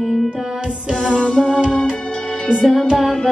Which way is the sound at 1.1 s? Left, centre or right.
Left.